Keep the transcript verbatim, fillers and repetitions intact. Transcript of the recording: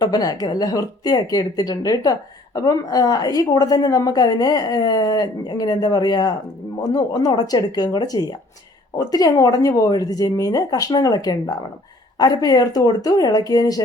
കുട്ടപ്പനാക്കി നല്ല വൃത്തിയാക്കി എടുത്തിട്ടുണ്ട് കേട്ടോ. അപ്പം ഈ കൂടെ തന്നെ നമുക്കതിനെ ഇങ്ങനെ എന്താ പറയുക, ഒന്ന് ഒന്ന് ഉടച്ചെടുക്കുകയും കൂടെ ചെയ്യാം. ഒത്തിരി അങ്ങ് ഉടഞ്ഞു പോകരുത് ചെമ്മീൻ, കഷ്ണങ്ങളൊക്കെ ഉണ്ടാവണം. അരപ്പ് ചേർത്ത് കൊടുത്തു. ഇളക്കിയതിന് ശേഷം.